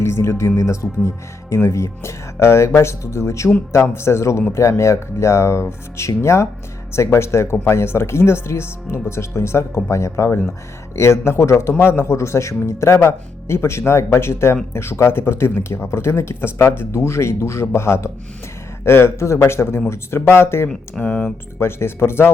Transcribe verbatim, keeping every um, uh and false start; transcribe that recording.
Желізні людини наступні і нові. Е, Як бачите, туди лечу, там все зроблено прямо як для вчення. Це, як бачите, компанія Stark Industries, ну, бо це ж Тоні Старк компанія, правильно. Я знаходжу автомат, знаходжу все, що мені треба, і починаю, як бачите, шукати противників. А противників насправді дуже і дуже багато. Е, Тут, як бачите, вони можуть стрибати, е, тут, як бачите, є спортзал.